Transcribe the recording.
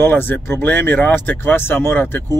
Dolaze problemi, raste kvasa, morate kupiti.